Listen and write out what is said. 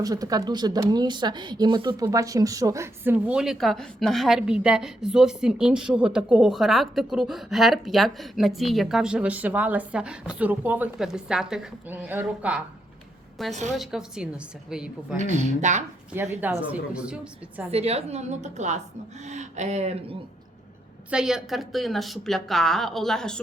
Вже така дуже давніша, і ми тут побачимо, що символіка на гербі йде зовсім іншого такого характеру, герб, як на тій, яка вже вишивалася в 40-х, 50-х роках. Моя сорочка в цінностях, ви її побачите. Так? Я віддала свій Завтра буде. костюм спеціально. Серйозно? Ну то класно. Це є картина Шупляка, Олега.